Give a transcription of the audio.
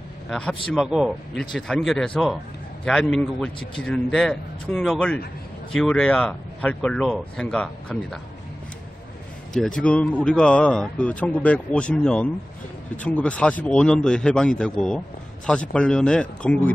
합심하고 일치 단결해서 대한민국을 지키는데 총력을 기울여야 할 걸로 생각합니다. 예, 지금 우리가 그 1950년, 1945년도에 해방이 되고 48년에 건국이.